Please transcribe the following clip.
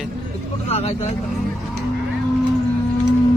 कुठं जागा आहे?